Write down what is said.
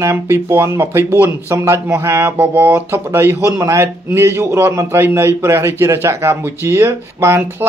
2024 សម្ដេចមហាបវរធិបតីហ៊ុនម៉ាណែត នាយករដ្ឋមន្ត្រីនៃព្រះរាជាណាចក្រកម្ពុជា បានថ្